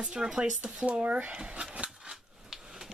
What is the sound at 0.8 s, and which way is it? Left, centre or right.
Speech, right.